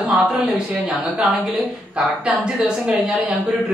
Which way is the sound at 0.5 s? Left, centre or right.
Centre.